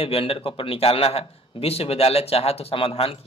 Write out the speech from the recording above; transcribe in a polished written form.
Vendor को निकालना है। विश्वविद्यालय चाहे तो समाधान।